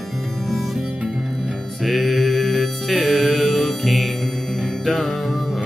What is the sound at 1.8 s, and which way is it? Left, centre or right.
Music, centre.